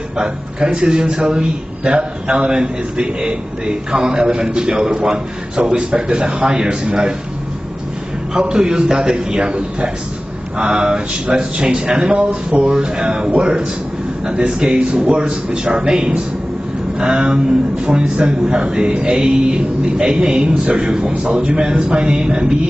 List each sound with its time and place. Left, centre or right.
0.2 s a man's voice: right
8.3 s a man's voice: centre